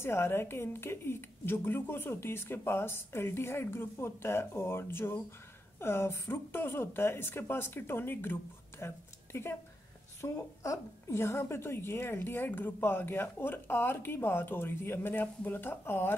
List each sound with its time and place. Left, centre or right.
0.0 s a woman's voice: left
10.2 s a woman's voice: left